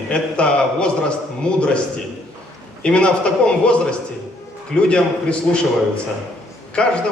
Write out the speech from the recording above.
Это возраст мудрости. Именно в таком возрасте к людям прислушиваются. Каждому.